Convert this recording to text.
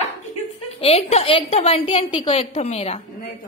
एक तो बंटी आंटी को, एक तो मेरा। नहीं तो।